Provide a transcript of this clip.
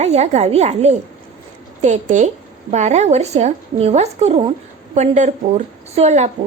या गावी आले. तेथे 12 वर्ष निवास करून पंढरपूर, सोलापूर.